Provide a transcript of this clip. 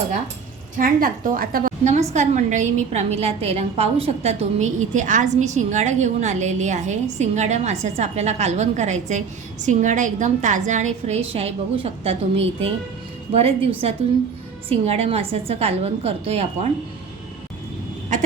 बघा, छान लागतो. आता नमस्कार मंडळी, मी प्रमिला तेलंग. पाहू शकता तुम्ही इथे आज मी शिंगाडा घेऊन आलेली आहे. शिंगाड्या माशाचं आपल्याला कालवण करायचं आहे. शिंगाडा एकदम ताजा आणि फ्रेश आहे. बघू शकता तुम्ही इथे बरेच दिवसातून शिंगाड्या माशाचं कालवण करतोय आपण. आता.